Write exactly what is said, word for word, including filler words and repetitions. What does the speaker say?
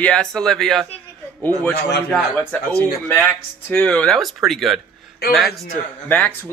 Yes, Olivia. Ooh, which one you got? What's that? Oh, Max two. That was pretty good. Max two. Max.